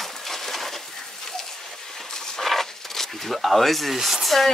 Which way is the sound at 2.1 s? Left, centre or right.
Centre.